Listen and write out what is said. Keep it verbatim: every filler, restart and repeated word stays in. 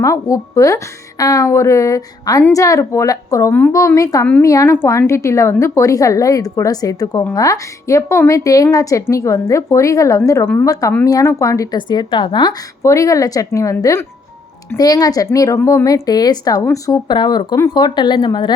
உப்பு ஒரு அஞ்சாறு போல், ரொம்பவுமே கம்மியான குவான்டிட்டியில் வந்து பொரிகடலை இது கூட சேர்த்துக்கோங்க. எப்போவுமே தேங்காய் சட்னிக்கு வந்து பொரிகடலை வந்து ரொம்ப கம்மியான குவான்டிட்டி சேர்த்தாதான் பொரிகடலை சட்னி வந்து தேங்காய் சட்னி ரொம்பவுமே டேஸ்ட்டாகவும் சூப்பராகவும் இருக்கும். ஹோட்டலில் இந்த மாதிரி.